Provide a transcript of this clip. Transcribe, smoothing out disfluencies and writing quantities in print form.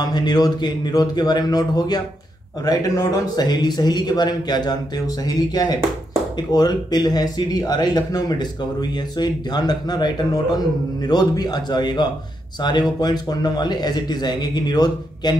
है निरोध के बारे में नोट हो गया। और write a note on Saheli. Saheli के बारे में क्या जानते हो? सहेली क्या है? एक ओरल पिल है, CDRI Lucknow में डिस्कवर हुई है। सो ये ध्यान रखना, write a note on Nirodh भी आ जाएगा। सारे वो पॉइंट्स कॉन्डम वाले as it is आएंगे कि निरोध कैन